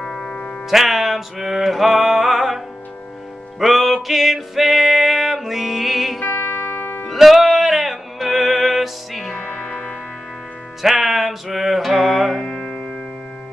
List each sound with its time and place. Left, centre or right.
0.0 s music: centre
6.2 s music: left
7.2 s music: centre